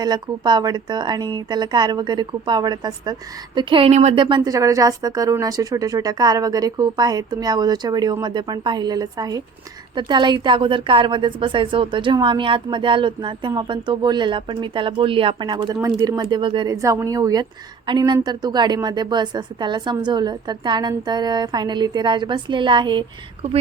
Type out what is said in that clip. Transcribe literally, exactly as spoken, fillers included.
त्याला खूप आवडतं आणि त्याला कार वगैरे खूप आवडत असतात. तर खेळणीमध्ये पण त्याच्याकडे जास्त करून असे छोट्या छोट्या कार वगैरे खूप आहेत. तुम्ही अगोदरच्या व्हिडिओमध्ये पण पाहिलेलंच आहे. तर त्याला इथे अगोदर कारमध्येच बसायचं होतं. जेव्हा आम्ही आतमध्ये आलोत ना, तेव्हा पण तो बोललेला, पण मी त्याला बोलली, आपण अगोदर मंदिरमध्ये वगैरे जाऊन येऊयात आणि नंतर तू गाडीमध्ये बस, असं त्याला समजवलं. तर त्यानंतर फायनली ते राज बसलेला आहे. खूप.